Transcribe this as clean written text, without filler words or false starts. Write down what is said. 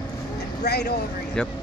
And right over you. Yep.